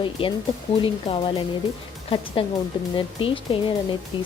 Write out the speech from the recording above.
ఎంత కూలింగ్ కావాలనేది ఖచ్చితంగా ఉంటుంది. టీ స్ట్రైనర్ అనేది.